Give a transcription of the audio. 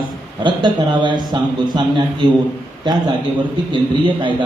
रद्द करावयास सांगण्यात येऊन त्या जागेवरती केंद्रीय कायदा.